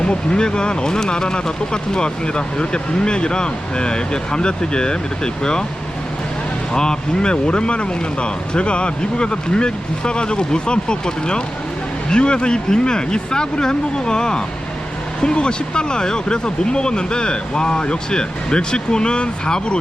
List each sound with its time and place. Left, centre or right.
0.0 s speech: left
6.7 s speech: centre